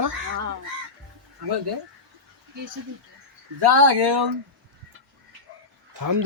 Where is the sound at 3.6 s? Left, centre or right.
Right.